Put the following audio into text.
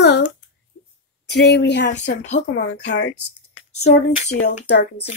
Hello. Today we have some Pokemon cards, Sword and Shield, Darkness.